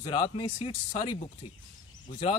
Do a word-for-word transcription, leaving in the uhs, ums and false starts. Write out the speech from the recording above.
गुजरात में सीट सारी बुक थी। गुजरात।